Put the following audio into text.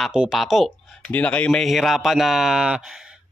Pako-pako. Hindi na kayo mahihirapan na.